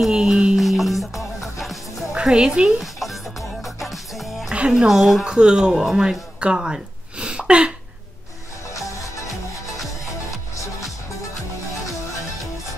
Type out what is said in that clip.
Crazy? I have no clue. Oh my god.